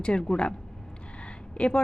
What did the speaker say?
গুঁড়া। এরপর।